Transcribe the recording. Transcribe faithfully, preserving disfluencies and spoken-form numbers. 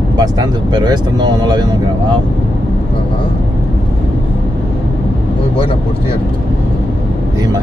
Bastante, pero esta no, no la habíamos grabado. Ajá. Muy buena, por cierto.